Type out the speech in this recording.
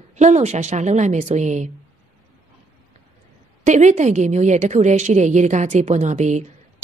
လှုပ်လှုပ်ရှားရှားလှုပ်လိုက်မယ်ဆိုရင် တေရိတန်ကေမျိုးရဲ့တခုတည်းရှိတဲ့ရေတကားကြီးပွင့်သွားပြီး။